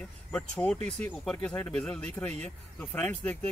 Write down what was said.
But छोटी सी ऊपर के साइड बेजल दिख रही है। तो फ्रेंड्स देखते हैं।